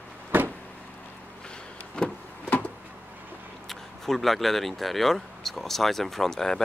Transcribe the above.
Full black leather interior. It's got a sides and front airbag.